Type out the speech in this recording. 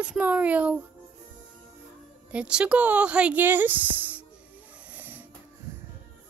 Mario. Let's go, I guess.